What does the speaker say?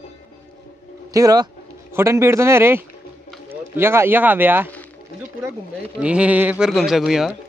ठीक रहो। फुटन भीड़ तो नहीं रे। ये कहाँ भैया? जो पूरा घूमना ही। ये पूरा घूम सकूँ यार।